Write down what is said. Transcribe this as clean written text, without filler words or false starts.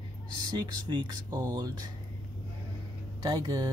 6 weeks old tiger.